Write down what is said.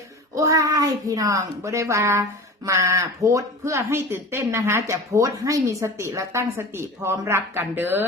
ว้ายพี่น้องบ่ได้ว่ามาโพสต์เพื่อให้ตื่นเต้นนะคะ จะโพสต์ให้มีสติและตั้งสติพร้อมรับกันเด้อ